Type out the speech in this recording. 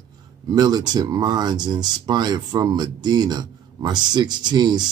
Militant minds inspired from Medina. My 16.